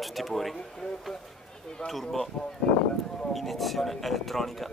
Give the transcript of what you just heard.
Tutti puri. Turbo, iniezione elettronica.